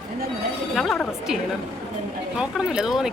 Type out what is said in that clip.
നമ്മളവിടെ റെസ്റ്റ് ചെയ്യണം, നോക്കണമെന്നില്ല. അതോ.